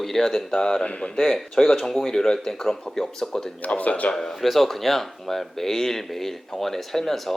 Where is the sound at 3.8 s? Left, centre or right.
Left.